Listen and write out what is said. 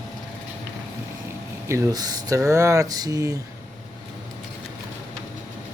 Ілюстрації.